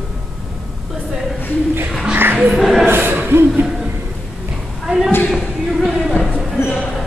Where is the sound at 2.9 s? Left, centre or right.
Right.